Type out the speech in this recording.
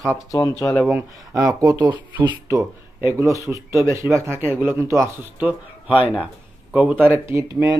সব চঞ্চল এবং কত সুস্থ। এগুলো সুস্থ বেশিরভাগ থাকে, এগুলো কিন্তু অসুস্থ হয় না। কবুতরের ট্রিটমেন্ট।